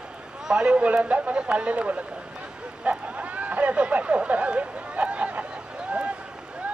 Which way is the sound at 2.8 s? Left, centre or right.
Right.